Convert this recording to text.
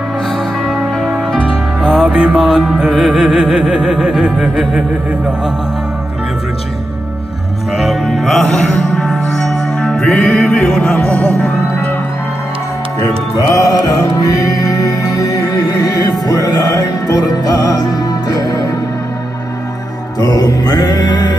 A mi manera. Come here, Frenchie. Jamás viví un amor que para mí fuera importante. Tomé.